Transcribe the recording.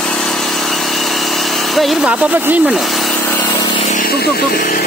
இருப்பா, அப்பப்போ க்ளீன் பண்ணு. தூக்கு தூக்கு தூக்கு.